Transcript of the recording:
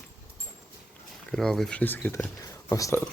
Krowy, wszystkie te.